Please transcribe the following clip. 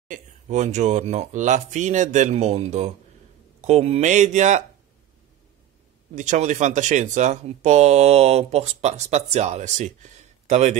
Buongiorno, La fine del mondo, commedia, diciamo di fantascienza, un po' spaziale, sì, da vedere.